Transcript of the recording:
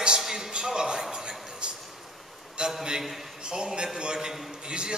High-speed power line connectors that make home networking easier.